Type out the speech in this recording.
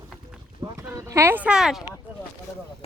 হ্যাঁ স্যার।